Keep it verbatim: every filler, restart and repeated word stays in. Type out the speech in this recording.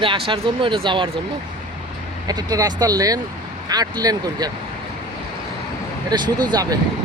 এটা আসার জন্য, এটা যাওয়ার জন্য। এটা একটা রাস্তার লেন, আট লেন করিয়া এটা শুধু যাবে।